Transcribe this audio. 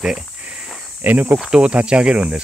て N 国党を立ち上げるんです。